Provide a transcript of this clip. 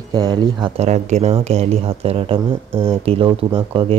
කෑලි හතරක් ගෙනාවා. කෑලි හතරටම කිලෝ 3ක් වගේ.